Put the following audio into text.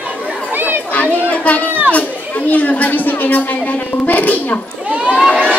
A mí me parece que no cantaron un pepino.